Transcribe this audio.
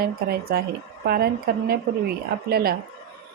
करायचं आहे. पारायण करण्यापूर्वी आपल्याला.